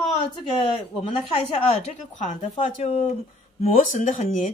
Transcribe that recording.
这个我们来看一下啊，这个款的话就磨损的很严。